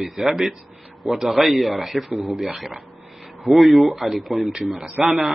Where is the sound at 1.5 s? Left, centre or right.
Centre.